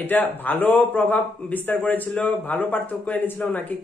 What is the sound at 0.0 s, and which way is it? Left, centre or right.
A man's voice, left.